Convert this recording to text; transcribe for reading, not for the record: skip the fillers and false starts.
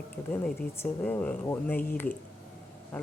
ഇത് നെരിച്ചത് നെയ്യിൽ.